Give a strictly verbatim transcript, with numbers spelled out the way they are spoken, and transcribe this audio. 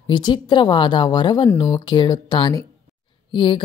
ವಿಚಿತ್ರವಾದ ವರವನ್ನು ಕೇಳುತ್ತಾನೆ. ಹೇಗ.